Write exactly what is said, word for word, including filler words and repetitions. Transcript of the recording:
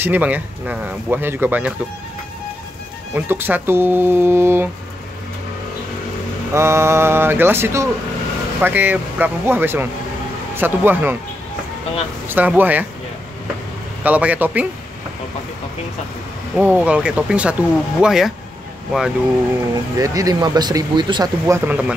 Sini Bang ya. Nah, buahnya juga banyak tuh. Untuk satu uh, gelas itu pakai berapa buah biasa Bang? Satu buah Bang. Setengah. Setengah buah ya? Iya. Kalau pakai topping? Kalau pakai topping satu. Oh, kalau pakai topping satu buah ya. Waduh, jadi lima belas ribu itu satu buah teman-teman.